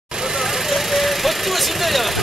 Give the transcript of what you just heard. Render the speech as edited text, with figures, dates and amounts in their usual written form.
こっちもしんどいじゃん。